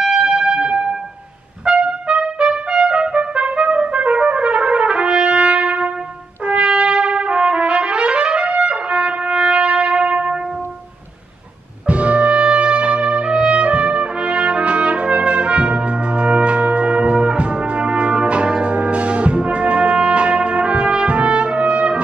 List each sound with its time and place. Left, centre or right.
0.0 s music: right
1.7 s trumpet: right
11.9 s brass instrument: right